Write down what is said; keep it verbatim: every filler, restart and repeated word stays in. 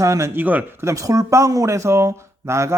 하는 이걸, 그다음 솔방울에서 나가.